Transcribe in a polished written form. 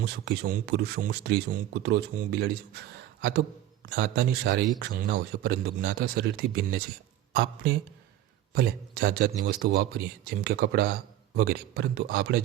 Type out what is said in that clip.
હું સુખી છું, હું પુરુષ છું, હું સ્ત્રી છું, હું કૂતરો છું, હું બિલાડી છું. આ તો જ્ઞાતાની શારીરિક સંજ્ઞાઓ છે, પરંતુ જ્ઞાતા શરીરથી ભિન્ન છે. આપણે ભલે જાત જાતની વસ્તુ વાપરીએ, જેમ કે કપડાં વગેરે, પરંતુ આપણે.